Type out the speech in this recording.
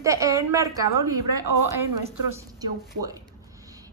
En Mercado Libre o en nuestro sitio web.